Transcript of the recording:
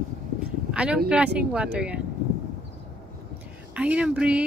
Anong klaseng water yan? Ay, ng bridge.